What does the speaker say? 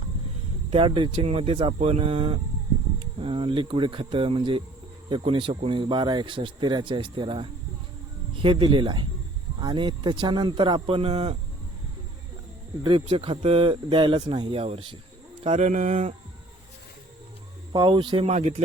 त्या ड्रिचिंगमध्येच आपण लिक्विड खतं म्हणजे 19 19, 12 61, 43 13 हे दिलेलं आहे. आणि त्याच्यानंतर आपण ड्रीपचे खतं द्यायलाच नाही यावर्षी, कारण पाऊस हे मागितले.